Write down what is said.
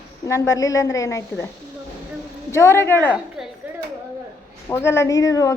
ನಾನು ಬರಲಿಲ್ಲ ಅಂದರೆ ಏನಾಯ್ತದೆ? ಜೋರಾಗಿ ಹೇಳು. ಹೋಗಲ್ಲ ನೀನು.